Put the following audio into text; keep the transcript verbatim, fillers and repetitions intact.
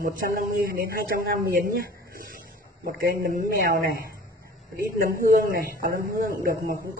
một trăm năm mươi đến hai trăm gam miến nhé. Một cái nấm mèo này, một ít nấm hương này, có nấm hương cũng được mà không.